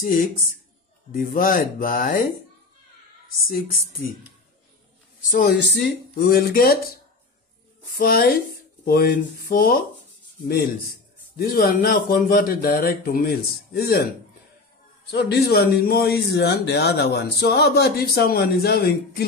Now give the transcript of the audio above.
6 divided by 60. So you see, we will get 5.4 mils. This one now converted direct to mils, isn't it? So this one is more easy than the other one. So how about if someone is having